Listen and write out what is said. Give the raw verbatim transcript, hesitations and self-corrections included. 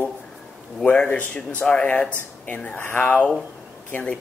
Where their students are at and how can they.